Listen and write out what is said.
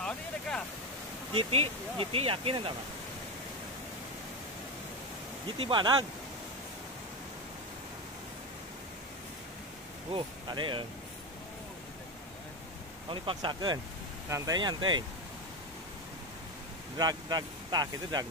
GT, GT yakin eta mah. GT badag. Kade euy. Tong dipaksakeun. Nyantai nyantai. Drag drag tah kitu drag.